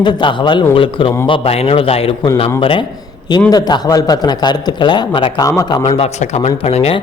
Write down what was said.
இந்த தகவல் உங்களுக்கு ரொம்ப பயனுள்ளதாக இருக்கும்னு நம்புகிறேன். இந்த தகவல் பற்றின கருத்துக்களை மறக்காமல் கமெண்ட் பாக்ஸில் கமெண்ட் பண்ணுங்கள்.